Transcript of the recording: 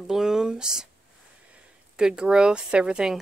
Blooms, good growth, everything